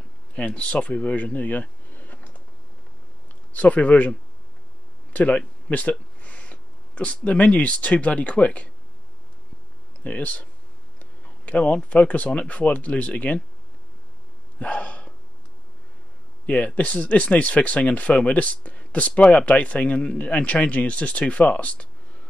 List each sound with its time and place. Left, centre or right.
0.4 s speech: centre
3.5 s speech: left
5.1 s speech: left
10.0 s speech: left
14.6 s a sound: left
16.4 s speech: left